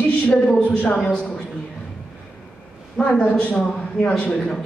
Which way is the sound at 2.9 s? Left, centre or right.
Centre.